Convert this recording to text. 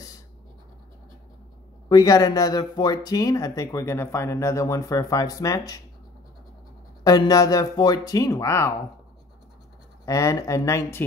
We got another 14. I think we're going to find another one for a 5 smash. Another 14. Wow. And a 19.